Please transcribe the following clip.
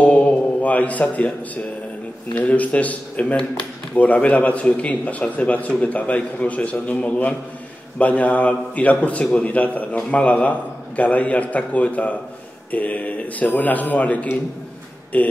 Izatea, ze nire ustez hemen gorabehera batzuekin, pasarte batzuk eta bai Carlos esan duen moduan, baina irakurtzeko dira eta normala da garai hartako eta zegoen asmoarekin.